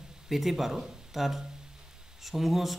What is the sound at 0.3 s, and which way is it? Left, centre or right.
Speech, centre.